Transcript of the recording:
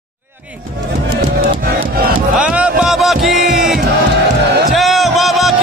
बाबा की जय, बाबा।